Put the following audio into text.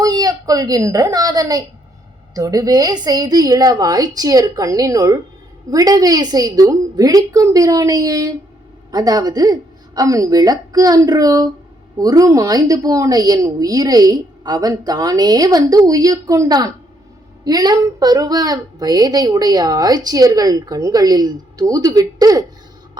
உய்யக் கொள்கின்ற நாதனை. தொடுவே செய்து இள வாய்ச்சியர் கண்ணினுள் விடவே செய்தும் விழிக்கும் பிரானையே. அதாவது அவன் விளக்கு அன்றோ? உரு மாய்ந்து போன என் உயிரை அவன் தானே வந்து உய்யக் கொண்டான். இளம் பருவ வயதை உடைய ஆய்ச்சியர்கள் கண்களில் தூதுவிட்டு.